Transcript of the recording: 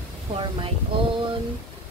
For my own.